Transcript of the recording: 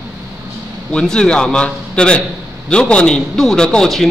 文字稿吗？对不对？如果你录得够清。